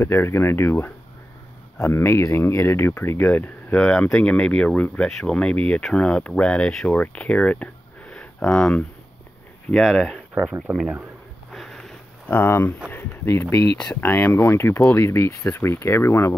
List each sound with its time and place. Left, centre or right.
0.0 s speech: left; by 8.8 s centre
9.8 s speech: centre
10.7 s speech: right
11.5 s a sound: centre
12.3 s speech: left
14.0 s speech: left
14.8 s speech: left